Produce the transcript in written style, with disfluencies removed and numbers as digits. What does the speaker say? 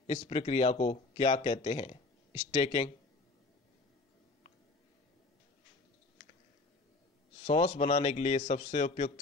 इस प्रक्रिया को क्या कहते हैं? स्टेकिंग। सॉस बनाने के लिए सबसे उपयुक्त।